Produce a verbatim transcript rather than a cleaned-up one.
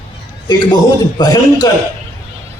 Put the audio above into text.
એક બહુ જ ભયંકર.